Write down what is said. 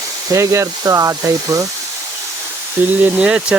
ಹೇಗೆ ಇರ್ತೋ ಆ ಟೈಪ್. ಇಲ್ಲಿ ನೇಚರ್.